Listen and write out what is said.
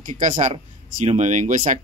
Que casar, sino me vengo es a